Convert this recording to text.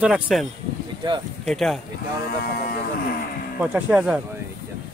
রাখছেন এটা? এটা 85,000।